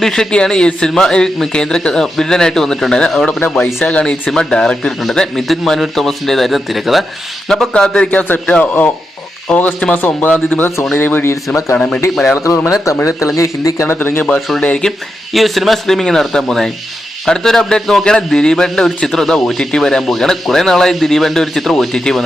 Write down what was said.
ഷെട്ടിയാണ് ഈ സിനിമ കേന്ദ്ര വില്ലനായിട്ട് വന്നിട്ടുണ്ടായിരുന്നത്. അതോടൊപ്പം തന്നെ വൈശാഖാണ് ഈ സിനിമ ഡയറക്ട് ചെയ്തിട്ടുണ്ടത്. മിഥുൻ മാനുവൽ തോമസിന്റെതായിരുന്നു തിരക്കഥ. അപ്പോൾ കാത്തിരിക്കാം. ഓഗസ്റ്റ് മാസം 9-ാം തീയതി മുതൽ സോണി ലിവ് ഈ സിനിമ കാണാൻ വേണ്ടി. മലയാളത്തിൽ പുറമെ തമിഴ്, തെലുങ്ക്, ഹിന്ദി, കന്നഡ തുടങ്ങിയ ഭാഷകളുടെ ആയിരിക്കും ഈ ഒരു സിനിമ സ്ട്രീമിംഗ് നടത്താൻ പോകുന്നത്. അടുത്തൊരു അപ്ഡേറ്റ് നോക്കുകയാണെങ്കിൽ ദിലീപേട്ടന്റെ ഒരു ചിത്രം ഇതാ OTT വരാൻ പോവുകയാണ്. കുറെ നാളായി ദിലീപേട്ടന്റെ ഒരു ചിത്രം OTT.